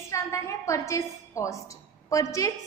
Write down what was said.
आता है purchase cost. Purchase.